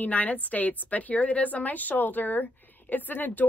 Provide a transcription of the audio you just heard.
United States, but here it is on my shoulder. It's an adorable.